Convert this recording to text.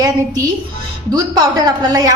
आणि ती दूध पावडर आपल्याला या.